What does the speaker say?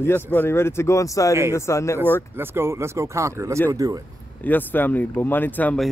Yes, brother, you ready to go inside in this network? Let's go conquer. Let's go do it. Yes, family. Bomani Tyehimba.